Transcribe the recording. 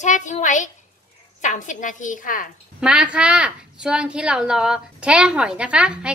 แช่ทิ้งไว้ 30 นาทีค่ะ มาค่ะ ช่วงที่เรารอแช่หอยนะคะให้